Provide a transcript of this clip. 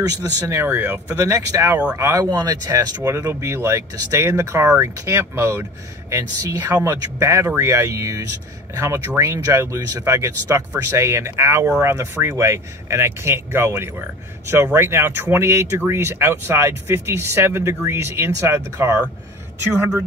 Here's the scenario. For the next hour, I want to test what it'll be like to stay in the car in camp mode and see how much battery I use and how much range I lose if I get stuck for, say, an hour on the freeway and I can't go anywhere. So right now, 28 degrees outside, 57 degrees inside the car, 200.